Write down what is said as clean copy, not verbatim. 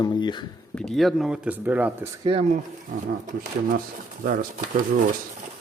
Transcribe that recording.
Їх під'єднувати, збирати схему. Ага, тут ще в нас зараз покажу ось.